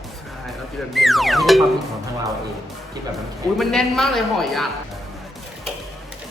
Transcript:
ใช่เรากินแบบเย็นตลอด นี่คือความผิดของทางเราเองกินแบบน้ำแข็ง อุ้ยมันแน่นมากเลยหอยอ่ะ